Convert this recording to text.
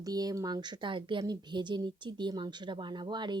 দিয়ে মাংসটা আগে আমি ভেজে নিচ্ছি, দিয়ে মাংসটা বানাবো। আর এই